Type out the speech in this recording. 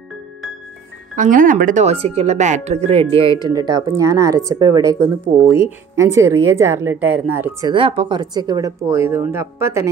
അങ്ങനെ നമ്മുടെ ദോശയ്ക്കുള്ള ബാറ്ററൊക്കെ റെഡി ആയിട്ടുണ്ട് കേട്ടോ. അപ്പം ഞാൻ അരച്ചപ്പോൾ ഇവിടേക്കൊന്ന് പോയി, ഞാൻ ചെറിയ ജാറിലിട്ടായിരുന്നു അരച്ചത്. അപ്പോൾ കുറച്ചൊക്കെ ഇവിടെ പോയതുകൊണ്ട് അപ്പം തന്നെ.